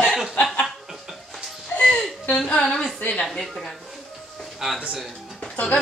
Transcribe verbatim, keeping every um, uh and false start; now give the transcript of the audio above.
Yo no, no me sé las letras. Ah, entonces. Toca.